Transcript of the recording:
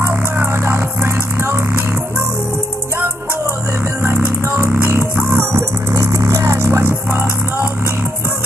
World, all the friends know me. Young bull living like an old. Release the cash, watch it fall slowly.